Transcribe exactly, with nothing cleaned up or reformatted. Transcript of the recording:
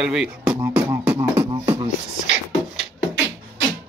El beat.